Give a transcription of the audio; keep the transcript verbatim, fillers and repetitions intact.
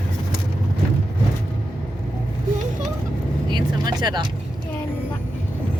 ಏನ್ ಸಮಾಚಾರ? ಏನಿಲ್ಲ.